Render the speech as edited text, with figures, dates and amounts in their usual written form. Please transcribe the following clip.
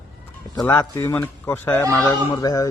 একটা লাত্তি মানে কষায় মাজা কোমর দেখা।